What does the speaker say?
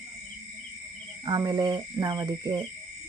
ಆಮೇಲೆ ನಾವು ಅದಕ್ಕೆ.